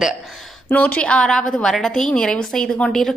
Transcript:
106வது வருடத்தை நிறைவு செய்து கொண்டிருக்கும்.